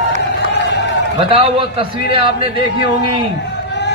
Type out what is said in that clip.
बताओ, वो तस्वीरें आपने देखी होंगी।